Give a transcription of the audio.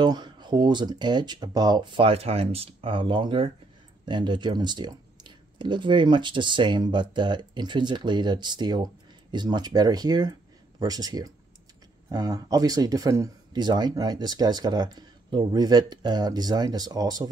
Holds an edge about 5 times longer than the German steel. They look very much the same, but intrinsically that steel is much better here versus here. Obviously different design, right? This guy's got a little rivet design that's also